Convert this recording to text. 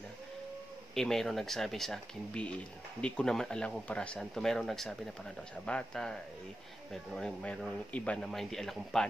Eh, mayroon nagsabi sa akin, BL. Hindi ko naman alam kung para saan to. Mayroon nagsabi na para daw sa bata. Eh, mayroon iba naman hindi alam kung paano.